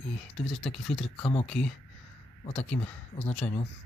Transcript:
I tu widać taki filtr Kamoki o takim oznaczeniu.